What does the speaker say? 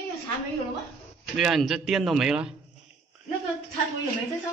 那个茶没有了吗？对啊，你这电都没了。那个插头也没在上。